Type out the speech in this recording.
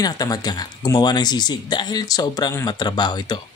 Tinatamad ka nga gumawa ng sisig dahil sobrang matrabaho ito.